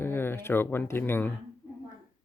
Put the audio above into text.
อ โชควันที่ 1